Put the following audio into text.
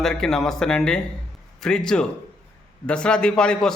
అందరికీ నమస్తేనండి. ఫ్రిడ్జ్ దసరా దీపావళి కోసం.